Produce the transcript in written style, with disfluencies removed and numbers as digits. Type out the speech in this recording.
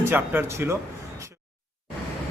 Chapter ছিল।